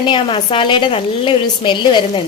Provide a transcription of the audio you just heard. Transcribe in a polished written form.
തന്നെ ആ മസാലയുടെ നല്ലൊരു സ്മെല്ല് വരുന്നുണ്ട്.